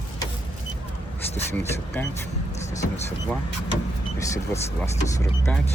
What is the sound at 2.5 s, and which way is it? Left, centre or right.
Vehicle, centre.